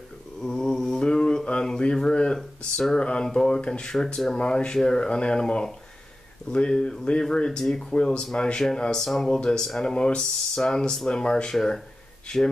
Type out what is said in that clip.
Lu un livre sur un boa constrictor manger un animal. Le livre dit qu'ils mangent ensemble des animaux sans le marcher. Je.